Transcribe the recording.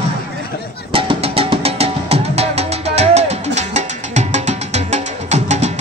(no speech)